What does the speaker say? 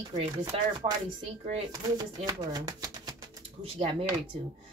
Secret, this third party secret. Who is this emperor? Who she got married to?